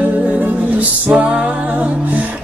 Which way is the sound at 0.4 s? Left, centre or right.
Right.